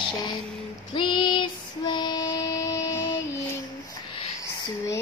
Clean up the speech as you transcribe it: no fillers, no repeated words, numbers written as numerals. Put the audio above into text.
Gently swaying, swaying.